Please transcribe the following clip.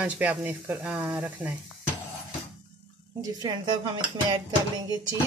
आंच पे आपने इसको रखना है। जी फ्रेंड्स, अब हम इसमें ऐड कर लेंगे चीज़।